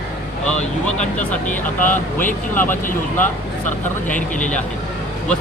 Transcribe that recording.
युवकांच्यासाठी आता वैयक्तिक लाभाच्या योजना सरकारनं जाहीर केलेल्या आहेत.